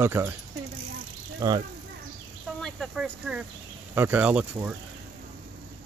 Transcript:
Okay. If anybody asks. All right. It's on like the first curve. Okay, I'll look for it.